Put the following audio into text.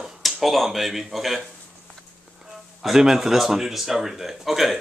Hold on, baby, okay? Zoom in for this one. New discovery today. Okay.